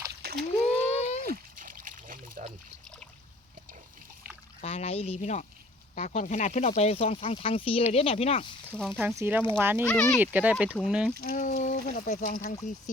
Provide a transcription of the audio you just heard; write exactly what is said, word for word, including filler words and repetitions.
น้ำมันดัน ปลาไหลอีหลีพี่น้องปลาคอนขนาดเพิ่นเอาไปซองทางทางซีเลยเด้เนี่ยพี่น้อง ของทางสีแล้วเมื่อวานนี่ลุงหลีดก็ได้ไปถุงนึง เออเพิ่นเอาไปซองทางซี